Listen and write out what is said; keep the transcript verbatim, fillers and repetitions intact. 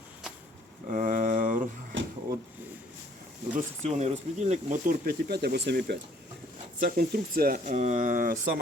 Е, от, Односекціонний розпредільник, мотор п'ять і п'ять або сім і п'ять. Ця конструкція е, сама.